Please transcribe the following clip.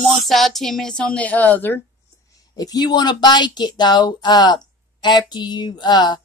One side, 10 minutes on the other. If you want to bake it, though, after you